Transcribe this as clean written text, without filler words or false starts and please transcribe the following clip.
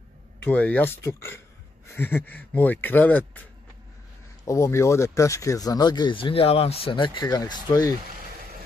Tu je jastuk, moj krevet. Ovo mi je ovdje peškir za noge, izvinjavam se, neka ga nek stoji.